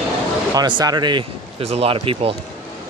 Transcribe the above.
On a Saturday, there's a lot of people.